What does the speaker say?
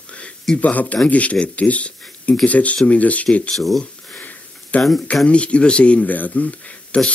überhaupt angestrebt ist, im Gesetz zumindest steht so, dann kann nicht übersehen werden, dass